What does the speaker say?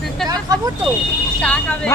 চা খাবো তো। চা খাবে।